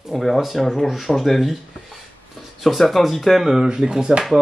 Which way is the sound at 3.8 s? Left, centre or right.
Right.